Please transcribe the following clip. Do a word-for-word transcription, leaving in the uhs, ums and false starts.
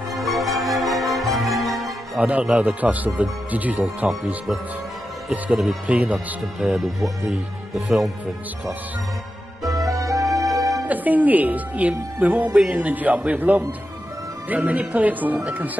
I don't know the cost of the digital copies, but it's going to be peanuts compared with what the, the film prints cost. The thing is, you, we've all been in the job, we've loved. There are many people that can say.